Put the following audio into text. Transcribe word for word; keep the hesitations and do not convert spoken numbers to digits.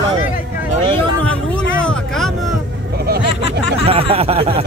Ahí vamos a Lulo, a cama.